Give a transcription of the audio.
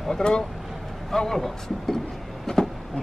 Otro. Ah, vuelvo.